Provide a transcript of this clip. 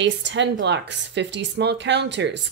Base 10 blocks, 50 small counters,